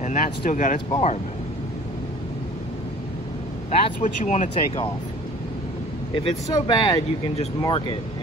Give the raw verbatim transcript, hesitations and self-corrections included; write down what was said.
And that's still got its barb. That's what you want to take off. If it's so bad, you can just mark it.